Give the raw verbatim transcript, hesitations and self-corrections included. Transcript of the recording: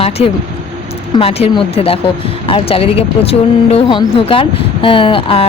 মাঠে মাঠের মধ্যে দেখো, আর চারিদিকে প্রচণ্ড অন্ধকার। আর।